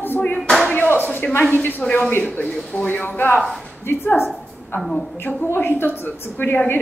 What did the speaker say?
そういう紅葉、そして毎日それを見るという紅葉が、実は曲を一つ作り上げる。